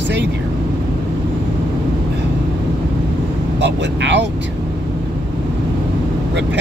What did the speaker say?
Savior. But without repentance,